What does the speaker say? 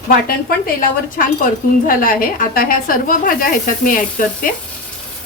वाटण पण तेलावर छान परतून झालं आहे. आता ह्या सर्व भाज्या ह्याच्यात मी ॲड करते.